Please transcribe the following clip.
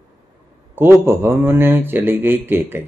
कोप भवन में चली गई केकई।